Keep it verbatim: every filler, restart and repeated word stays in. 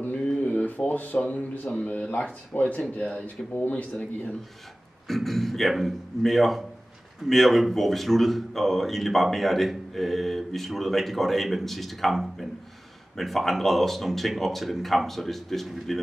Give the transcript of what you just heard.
Den nye øh, forsæson ligesom øh, lagt? Hvor I tænkt jer, I skal bruge mest energi hen? Jamen, mere, mere hvor vi sluttede, og egentlig bare mere af det. Øh, vi sluttede rigtig godt af med den sidste kamp, men, men forandrede også nogle ting op til den kamp, så det, det skal vi blive ved.